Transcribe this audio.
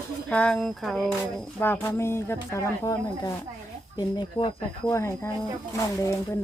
ทางเขาบ่าวพามีกับสาวลำพรเหมือนกับเป็นแม่ครัวพ่อครัวให้ทางน้องแดงเพิ่น